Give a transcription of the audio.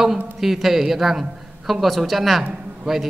Không thì thể hiện rằng không có số chẵn nào. Vậy thì.